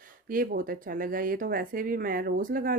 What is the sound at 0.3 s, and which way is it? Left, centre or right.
Speech, right.